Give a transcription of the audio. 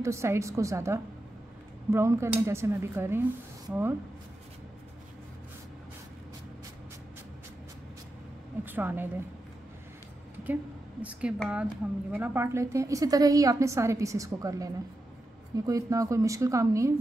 तो साइड्स को ज़्यादा ब्राउन कर लें जैसे मैं अभी कर रही हूँ, और एक्स्ट्रा आने दें, ठीक है। इसके बाद हम ये वाला पार्ट लेते हैं। इसी तरह ही आपने सारे पीसेस को कर लेना है, ये कोई इतना कोई मुश्किल काम नहीं है।